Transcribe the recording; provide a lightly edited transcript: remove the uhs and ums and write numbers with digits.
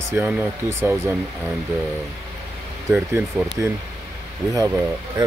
Sienna 2013-14. We have a